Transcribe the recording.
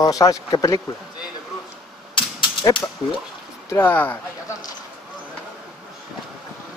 ¿Sabes qué película? Sí, The Croods. ¡Epa! ¡Ostras!